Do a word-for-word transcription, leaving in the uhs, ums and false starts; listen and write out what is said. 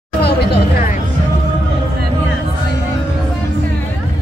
Far we got to go.